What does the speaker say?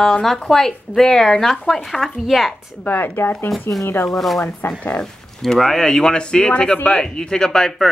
Well, not quite there, not quite half yet, but Dad thinks you need a little incentive. Uriah, you want to see it? Take a bite. You take a bite first.